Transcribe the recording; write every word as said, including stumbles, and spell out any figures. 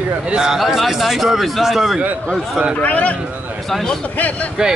It is nice, Uh, it's, it's disturbing, nice, it's nice. Disturbing. Very disturbing. It's nice. Great.